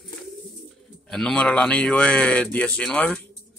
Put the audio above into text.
El número del anillo es 19.